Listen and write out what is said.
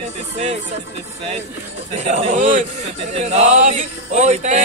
76, 77, 78, 79, 80.